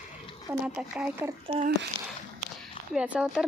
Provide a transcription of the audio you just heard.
पण आता काय करता, वेचावं तर.